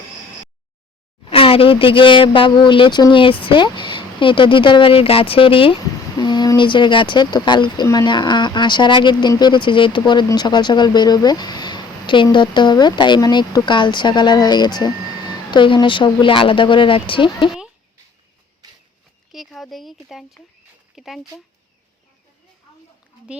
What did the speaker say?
আর এদিকে বাবু লেচু নিয়ে এসছে, এটা দিদার বাড়ির গাছেরই, নিজের গাছের। তো কাল মানে আসার আগের দিন পেরেছে, যেহেতু পরের দিন সকাল সকাল বেরোবে, ট্রেন ধরতে হবে, তাই মানে একটু কালচা কালার হয়ে গেছে। তো এখানে সবগুলো আলাদা করে রাখছি। কি খাও দেখি, কি টানছো, কি টানছো?